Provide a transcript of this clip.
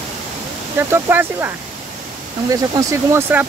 Já tô quase lá. Vamos ver se eu consigo mostrar.